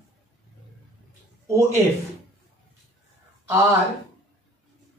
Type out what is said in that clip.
O F R.